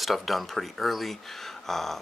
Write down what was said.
Stuff done pretty early.